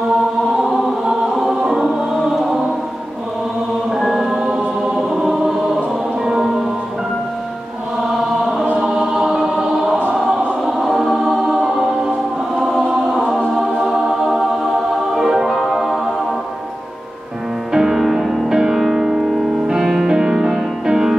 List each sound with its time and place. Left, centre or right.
0.7 s chant: centre
3.9 s music: centre
4.8 s choir: centre
6.2 s tubular bells: centre
8.7 s choir: centre
13.6 s music: centre
17.7 s music: centre